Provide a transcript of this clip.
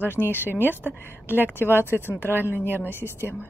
Важнейшее место для активации центральной нервной системы.